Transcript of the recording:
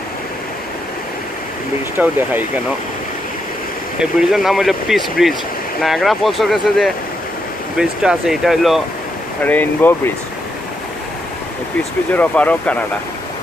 ব্রিজটাও দেখাই কেন। এই ব্রিজের নাম হইলো পিস ব্রিজ। নায়াগ্রা ফলসের কাছে যে ব্রিজটা আছে এটা হইলো রেইনবো ব্রিজ। এই পিস ব্রিজের ওপারও কানাডা।